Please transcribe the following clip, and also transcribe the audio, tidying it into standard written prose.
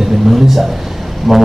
ලැබෙන්න ඕන නිසා. මම.